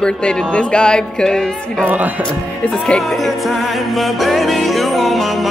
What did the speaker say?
Birthday to this guy because, you know, it's his cake day.